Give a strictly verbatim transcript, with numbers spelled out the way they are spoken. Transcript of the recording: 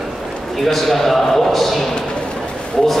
東方青木真、大阪。